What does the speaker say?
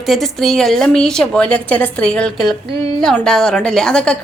പ്രത്യേകിച്ച് സ്ത്രീകളിലെ മീശ പോലെ ചില സ്ത്രീകൾക്കെല്ലാം ഉണ്ടാകാറുണ്ടല്ലേ, അതൊക്കെ.